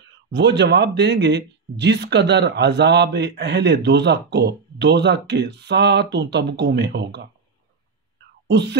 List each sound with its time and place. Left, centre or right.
0.3 s speech: right
8.5 s speech: right